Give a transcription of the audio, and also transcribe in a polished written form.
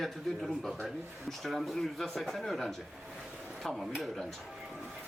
Getirdiği durum da belli. Müşterilerimizin %80'i öğrenci. Tamamıyla öğrenci.